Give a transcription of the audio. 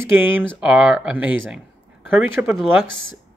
These games are amazing. Kirby Triple Deluxe.